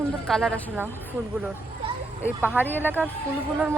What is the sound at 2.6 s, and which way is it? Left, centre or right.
Speech, centre.